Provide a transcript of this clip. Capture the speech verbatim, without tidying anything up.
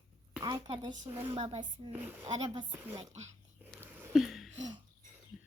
Arkadaşımın babasının arabasıyla geldi.